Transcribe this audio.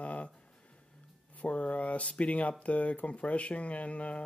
for speeding up the compression and